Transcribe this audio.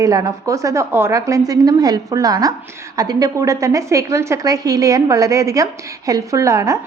Of course അത് ഓറ ക്ലെൻസിങ്ങിനും ഹെൽപ്ഫുള്ളാണ്. അതിൻ്റെ കൂടെ തന്നെ സേക്രൽ ചക്ര ഹീൽ ചെയ്യാൻ വളരെയധികം ഹെൽപ്ഫുള്ളാണ്.